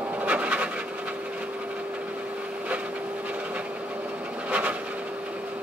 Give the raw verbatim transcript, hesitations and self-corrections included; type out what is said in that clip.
(no speech)